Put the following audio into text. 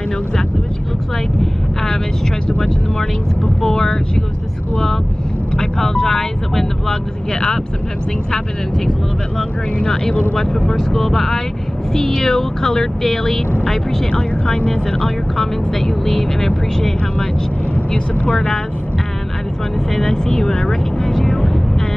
I know exactly what she looks like, and she tries to watch in the mornings before she goes to school. I apologize that when the vlog doesn't get up, sometimes things happen and it takes a little bit longer and you're not able to watch before school, but I see you, Colored Daily. I appreciate all your kindness and all your comments that you leave, and I appreciate how much you support us, and I just wanted to say that I see you and I recognize you.